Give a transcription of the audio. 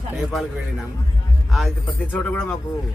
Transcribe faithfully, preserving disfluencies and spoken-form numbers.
నేపాల్కి వెళ్ళినాము. అది ప్రతి చోట కూడా మాకు.